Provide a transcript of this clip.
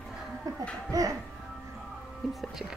He's such a